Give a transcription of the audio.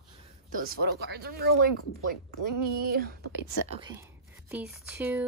Those photo cards are really like clingy. The white set, okay. These two.